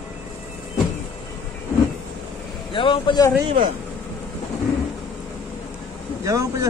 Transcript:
Ya vamos para allá arriba. Ya vamos para allá.